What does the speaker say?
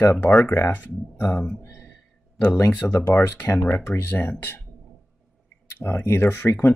A bar graph, the lengths of the bars can represent either frequency.